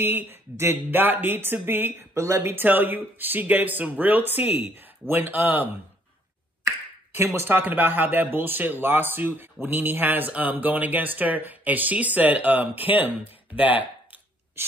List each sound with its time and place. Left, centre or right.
0.0 s speech: right
2.1 s speech: right
2.5 s speech: right
7.2 s speech: right